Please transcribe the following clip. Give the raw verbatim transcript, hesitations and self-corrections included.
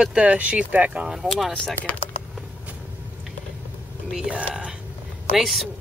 Put the sheath back on. Hold on a second. Let me, uh, nice.